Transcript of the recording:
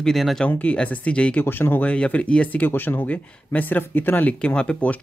भी देना चाहूँ कि SSC JE के क्वेश्चन हो गए या फिर ESC के क्वेश्चन हो गए, मैं सिर्फ इतना लिख के वहाँ पे पोस्ट।